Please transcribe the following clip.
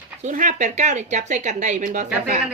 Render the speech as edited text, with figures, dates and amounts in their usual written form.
0589นี่จับใส่กันได้แม่นบ่ จับใส่กัน